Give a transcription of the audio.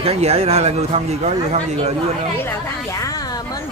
Khán giả hay là người thân gì, có người thân gì là Vũ Linh không? Chỉ là khán giả mến.